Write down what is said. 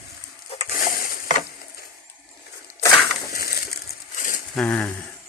Nah.